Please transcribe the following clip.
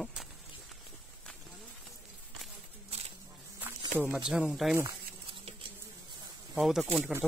So మధ్యాహ్నం time పావు తక్కువ 1 గంట.